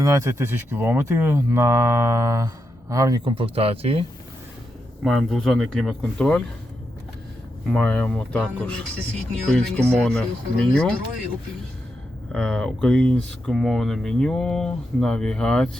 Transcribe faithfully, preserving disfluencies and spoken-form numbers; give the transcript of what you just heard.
одинадцять тисяч кілометрів на гарній комплектації. Маємо двозонний клімат-контроль. Маємо також українськомовне меню. Е, Українськомовне меню, навігація.